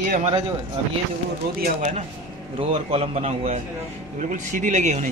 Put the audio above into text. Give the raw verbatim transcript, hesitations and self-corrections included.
ये हमारा जो अब ये जो रो दिया हुआ है ना, रो और कॉलम बना हुआ है, बिल्कुल सीधी लगी होनी।